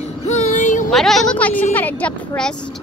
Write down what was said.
Hi, Why do I look like some kind of depressed?